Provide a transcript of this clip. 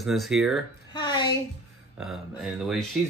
Business here. Hi. And the way she's